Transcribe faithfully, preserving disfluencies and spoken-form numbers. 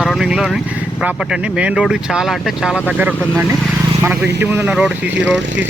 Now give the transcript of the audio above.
సరౌండింగ్లోని property అండి. Main road చాలా అంటే చాలా దగ్గర ఉంటుందండి. మనకు ఇంటి ముందున్న road CC road, CC.